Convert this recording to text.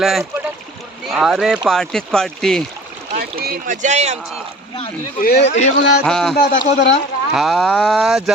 अरे पार्टीच party. Party मजा आहे आमची. हे बघा. हा. दाखव जरा. हा.